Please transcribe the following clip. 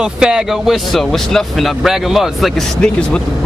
Faggot whistle, it's nothing. I brag him up. It's like a sneakers with the.